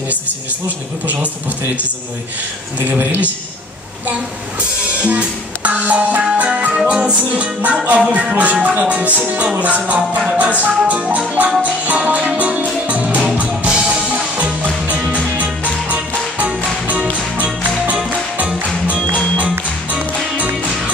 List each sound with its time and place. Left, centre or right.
2.8 s a man's voice: right
4.1 s music: right
19.9 s music: right